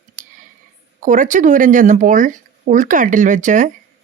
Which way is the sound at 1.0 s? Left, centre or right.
Right.